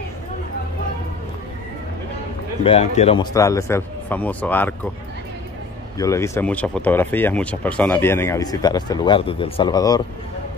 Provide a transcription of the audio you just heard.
Vean, quiero mostrarles el famoso arco. Yo le he visto en muchas fotografías, muchas personas vienen a visitar este lugar desde El Salvador.